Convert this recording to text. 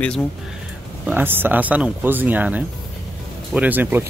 Mesmo assar, assar não, cozinhar, né? Por exemplo, aqui.